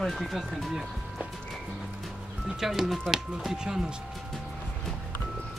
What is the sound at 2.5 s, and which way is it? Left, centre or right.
Speech, centre.